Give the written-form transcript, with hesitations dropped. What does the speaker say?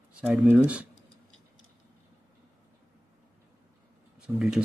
Side mirrors, some details.